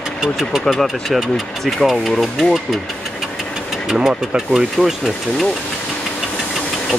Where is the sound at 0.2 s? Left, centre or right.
Centre.